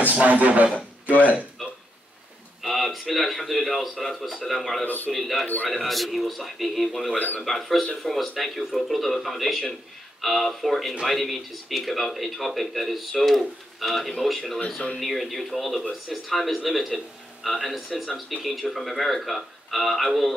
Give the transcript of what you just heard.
My dear brother. Go ahead. Bismillah, alhamdulillah, wa salatu wa salamu ala rasulillah wa ala alihi wa sahbihi wa man wala amma ba'd. First and foremost, thank you for Qurtuba Foundation for inviting me to speak about a topic that is so emotional and so near and dear to all of us. Since time is limited, and since I'm speaking to you from America, I will